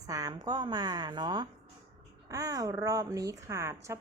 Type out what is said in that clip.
3ก็มาเนาะ อ้าวรอบนี้ขาดเฉ